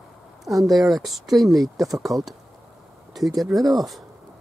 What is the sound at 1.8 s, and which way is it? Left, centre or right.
Speech, right.